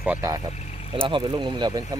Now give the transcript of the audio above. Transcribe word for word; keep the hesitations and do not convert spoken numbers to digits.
ขอตาครับ เวลาเราไปลงหลุมแล้วเป็นทำ